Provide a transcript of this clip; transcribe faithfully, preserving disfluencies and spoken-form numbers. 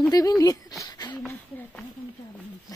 सुनते भी नहीं है।